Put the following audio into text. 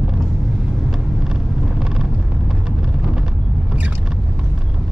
(no speech)